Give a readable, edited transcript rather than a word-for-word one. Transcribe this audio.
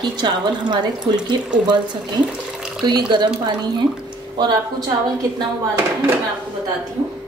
कि चावल हमारे खुल के उबल सकें। तो ये गर्म पानी है और आपको चावल कितना उबालना है मैं आपको बताती हूँ।